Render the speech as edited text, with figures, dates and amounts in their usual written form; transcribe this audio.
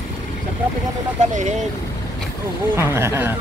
Sa traffic nila dalihin. Oo.